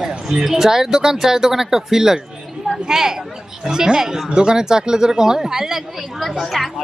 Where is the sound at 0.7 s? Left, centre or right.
Centre.